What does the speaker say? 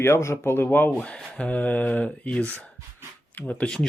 Я вже поливав точніше.